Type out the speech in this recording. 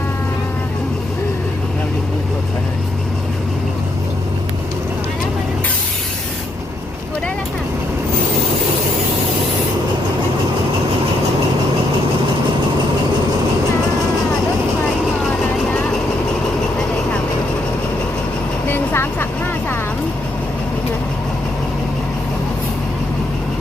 แม่อยู่ตรงนี้รถไฟ กูได้แล้วค่ะ นี่ค่ะรถไฟมรณะ ไปเลยค่ะไปเลยค่ะ1353